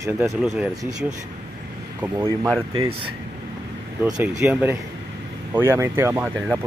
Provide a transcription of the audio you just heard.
De hacer los ejercicios, como hoy martes 12 de diciembre. Obviamente vamos a tener la